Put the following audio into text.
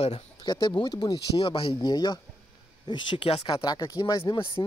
Fica até muito bonitinho a barriguinha aí, ó. Eu estiquei as catracas aqui, mas mesmo assim.